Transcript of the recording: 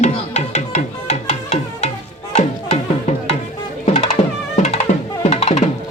(no speech)